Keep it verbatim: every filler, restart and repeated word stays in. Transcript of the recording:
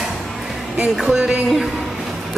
Including